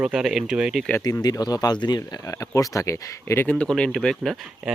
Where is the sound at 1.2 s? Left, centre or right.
Left.